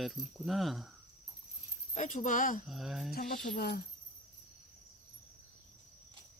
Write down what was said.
구나. 빨리 줘봐. 아이. 장갑 줘봐.